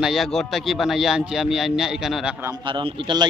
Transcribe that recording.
বানাইয়া, ঘর থাকি বানাইয়া আনছি আমি, আইনা এখানো রাখরাম, কারণ ইটার লাগি।